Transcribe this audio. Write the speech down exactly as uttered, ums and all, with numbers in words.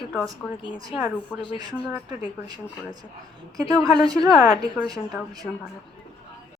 Toss করে দিয়েছে, আর উপরে বেশ সুন্দর একটা ডেকোরেশন করেছে। খেতেও ভালো ছিল আর ডেকোরেশনটাও ভীষণ ভালো।